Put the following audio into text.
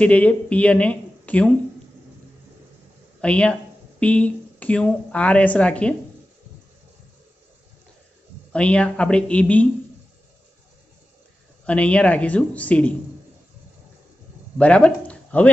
દઈએ પી અને ક્યુ. અહીંયા PQRS રાખીએ, અહીંયા આપણે એબી અને અહીંયા રાખીશું સીડી, બરાબર? હવે.